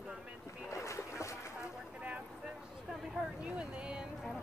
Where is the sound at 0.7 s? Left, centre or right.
Left.